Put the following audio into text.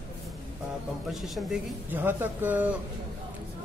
Compensation देगी। जहाँ तक।